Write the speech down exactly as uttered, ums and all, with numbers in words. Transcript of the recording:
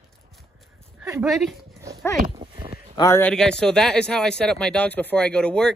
Hi, buddy. Hi. Alrighty, guys, so that is how I set up my dogs before I go to work.